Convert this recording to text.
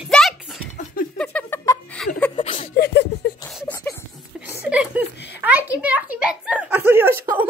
6! Ah, gib mir doch die Mütze! Achso, ja, schau.